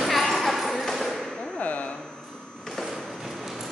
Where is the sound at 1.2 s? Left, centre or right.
Centre.